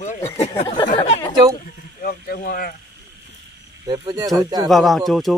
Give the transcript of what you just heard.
Trung. Chú vào, chú.